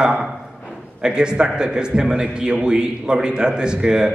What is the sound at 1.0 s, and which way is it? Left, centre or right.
A man's voice, centre.